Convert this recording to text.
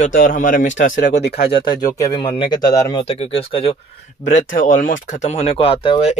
होता है और हमारे मिस्टर हाशिरा को दिखाया जाता है जो कि अभी मरने के तादाद में होता है, क्योंकि उसका जो ब्रेथ है ऑलमोस्ट खत्म होने को आता है।